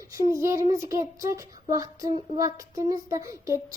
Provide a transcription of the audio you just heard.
Şimdi yerimiz geçecek, vaktimiz de geçecek.